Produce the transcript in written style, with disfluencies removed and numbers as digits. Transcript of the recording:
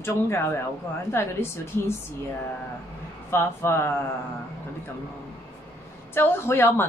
宗教有關，都係嗰啲小天使啊、花花啊嗰啲咁咯，即係好好有文。